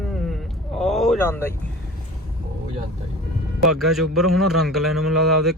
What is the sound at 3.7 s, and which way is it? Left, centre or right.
A man's voice, centre.